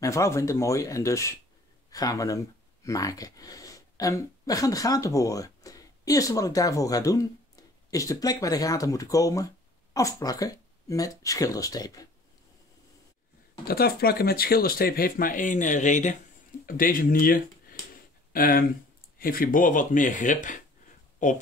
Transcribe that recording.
Mijn vrouw vindt hem mooi en dus gaan we hem maken. We gaan de gaten boren. Het eerste wat ik daarvoor ga doen is de plek waar de gaten moeten komen afplakken met schilderstape. Dat afplakken met schilderstape heeft maar één reden. Op deze manier heeft je boor wat meer grip op.